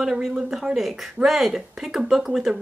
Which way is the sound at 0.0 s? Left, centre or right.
Centre.